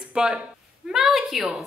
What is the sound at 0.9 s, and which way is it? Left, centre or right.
Speech, centre.